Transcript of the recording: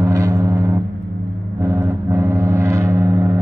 (no speech)